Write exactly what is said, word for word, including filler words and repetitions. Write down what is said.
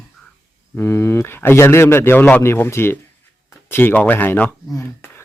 อืมไอ้อย่าลืมเด้อเดี๋ยวรอบนี้ผมฉีฉีกออกไปให้เนาะ แม่น